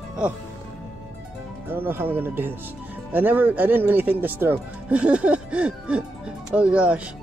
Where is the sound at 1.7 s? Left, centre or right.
Centre.